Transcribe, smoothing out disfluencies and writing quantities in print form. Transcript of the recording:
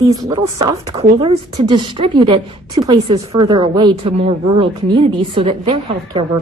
These little soft coolers to distribute it to places further away, to more rural communities, so that their healthcare workers.